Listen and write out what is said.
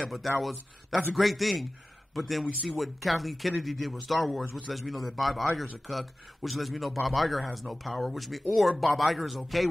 But that's a great thing. But then we see what Kathleen Kennedy did with Star Wars, which lets me know that Bob Iger's a cuck, which lets me know Bob Iger has no power, or Bob Iger is okay.